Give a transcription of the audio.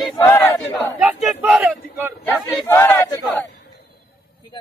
Justice for RG Kar. Justice for RG Kar.